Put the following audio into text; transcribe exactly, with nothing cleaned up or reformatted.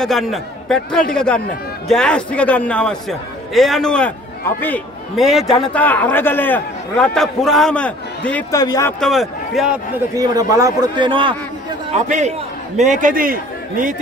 ගන්න, පෙට්‍රල් ටික ගන්න, ගෑස් ටික ගන්න අවශ්‍ය. ඒ අනුව අපි මේ ජනතා අරගලය රට පුරාම දීප්ත ව්‍යාප්තව ක්‍රියාත්මක කිරීමට බලාපොරොත්තු වෙනවා. අපි මේකෙදි නීති.